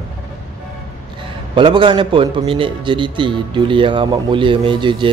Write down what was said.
Walau bagaimanapun, pemilik JDT Duli Yang Amat Mulia Major.